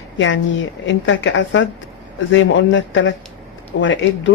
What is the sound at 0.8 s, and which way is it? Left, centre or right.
A woman's voice, left.